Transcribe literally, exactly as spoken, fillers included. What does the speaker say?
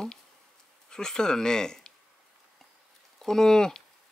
そしたらね、この。